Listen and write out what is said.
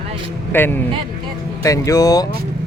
เต้น เต้น เต้นอยู่